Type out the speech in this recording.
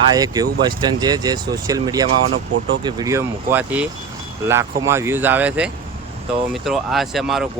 આ એક એવું બસ સ્ટેન્ડ છે જે સોશિયલ મીડિયામાં આનો ફોટો કે વિડીયો મૂકવાથી લાખોમાં વ્યૂઝ આવે છે. તો મિત્રો, આ છે અમારો.